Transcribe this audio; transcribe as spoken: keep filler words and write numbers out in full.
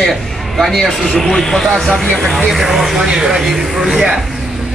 Конечно же, будет пытаться объехать лидера, вот они, дорогие друзья.